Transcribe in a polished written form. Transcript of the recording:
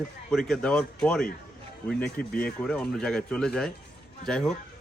পরীক্ষা দেওয়ার পরেই উনি নাকি বিয়ে করে অন্য জায়গায় চলে যায়। যাই হোক।